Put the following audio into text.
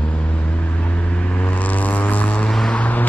(no speech)